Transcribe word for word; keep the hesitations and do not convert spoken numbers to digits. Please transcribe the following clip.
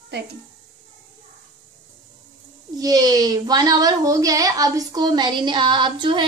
Patty. ये one hour हो गया है। अब इसको मैरिने अब जो है।